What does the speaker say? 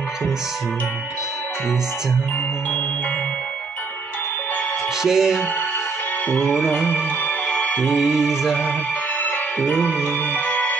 Jesús Christ. Cher ou non, paysage heureux.